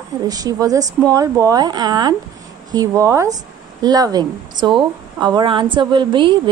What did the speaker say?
Rishi was a small boy and he was loving. So our answer will be